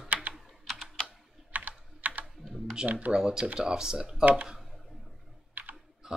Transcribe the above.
Jump relative to offset up.